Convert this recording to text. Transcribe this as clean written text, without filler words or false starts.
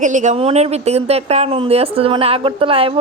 গেলিগা মনের ভিতরে কিন্তু একটা আনন্দ আসতো, মানে আগরতলা।